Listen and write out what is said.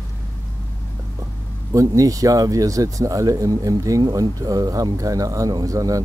Und nicht, ja, wir sitzen alle im Ding und haben keine Ahnung, sondern